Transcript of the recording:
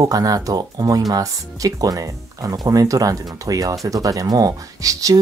うかなと思います。結構ね、コメント欄での問い合わせとかでも、シチュー